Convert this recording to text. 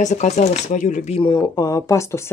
Я заказала свою любимую пасту с